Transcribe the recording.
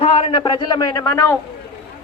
సాధారణ ప్రజలమైన మనం.